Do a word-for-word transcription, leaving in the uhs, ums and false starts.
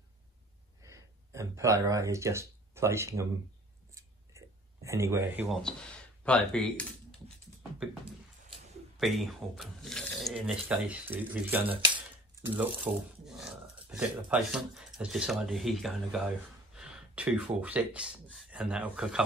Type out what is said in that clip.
And player A is just placing them anywhere he wants. Player B, B, B or in this case, who's going to look for a particular placement, has decided he's going to go two, four, six, and that will cover.